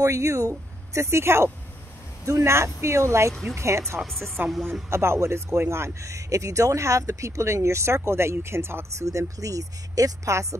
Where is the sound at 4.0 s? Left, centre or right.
Centre.